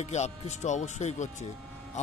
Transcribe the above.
আকৃষ্ট অবশ্যই করছে।